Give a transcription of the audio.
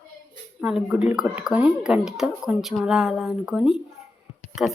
నాలుగు గుడ్లు కొట్టుకొని గంటితో కొంచెం అలా అలా అనుకొని.